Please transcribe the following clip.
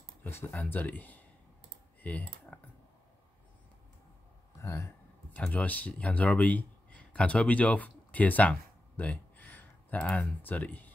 就是按这里，贴，哎，Ctrl C，Ctrl V，Ctrl V 就贴上，对，再按这里。